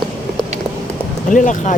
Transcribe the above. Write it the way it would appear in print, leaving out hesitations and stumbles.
อันนี้ราคา